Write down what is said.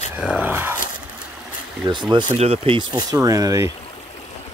Just listen to the peaceful serenity.